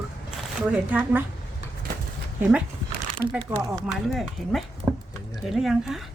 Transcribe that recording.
ดูเห็นชัดไหม เห็นไหม มันไปก่อออกมาเรื่อย เห็นไหม เห็นหรือยังคะ?